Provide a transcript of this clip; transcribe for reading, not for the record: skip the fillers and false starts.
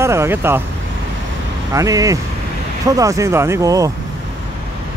따라가겠다. 아니, 초등학생도 아니고.